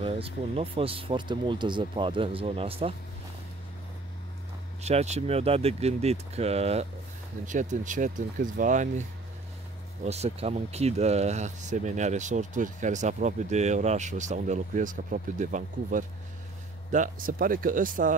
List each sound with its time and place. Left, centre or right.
0.0 s speech: right
4.8 s speech: right
10.0 s speech: right